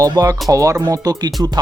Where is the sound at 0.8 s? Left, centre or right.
Right.